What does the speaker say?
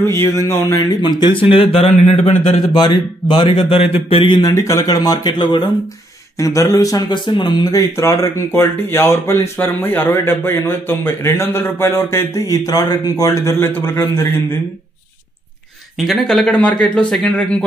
ఈ విధంగా ఉన్నాయండి. మనకు తెలిసిందే ధర నిన్నటిపైన ధర అయితే భారీగా ధర అయితే పెరిగిందండి కలకడ మార్కెట్లో కూడా. ఇంకా ధరల విషయానికి వస్తే మనం ముందుగా ఈ థర్డ్ రకం క్వాలిటీ 50 రూపాయల నుంచి ప్రారంభమై 60, 70, 80, 90, 200 రూపాయల వరకు అయితే ఈ థర్డ్ రకం క్వాలిటీ ధరలు అయితే పలకడం జరిగింది. ఇంకనే కలకడ మార్కెట్లో సెకండ్ రకం.